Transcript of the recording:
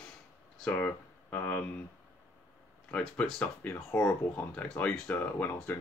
So, like, to put stuff in a horrible context, I used to, when I was doing